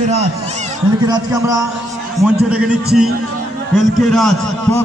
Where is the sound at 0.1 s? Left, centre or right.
Centre.